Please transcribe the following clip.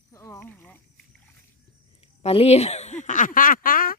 ปลาลีบ